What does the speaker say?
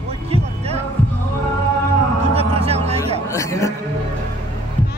के गर्छ?